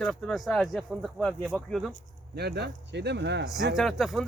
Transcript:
Tarafta ben sadece fındık var diye bakıyordum. Nerede? Şeyde mi? Ha. Sizin tarafta fındık.